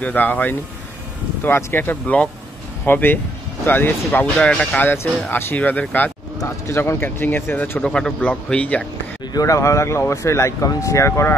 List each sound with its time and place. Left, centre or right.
0.0 s speech: left
6.4 s speech: left
7.8 s a man's voice: centre
9.3 s speech: left